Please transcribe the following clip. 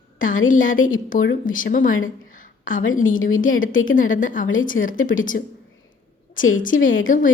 താനില്ലാതെ ഇപ്പോഴും വിഷമമാണ്. അവൾ നീനുവിന്റെ അടുത്തേക്ക് നടന്ന് അവളെ ചേർത്ത് പിടിച്ചു. ചേച്ചി വേഗം.